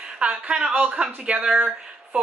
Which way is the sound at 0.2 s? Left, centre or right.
Centre.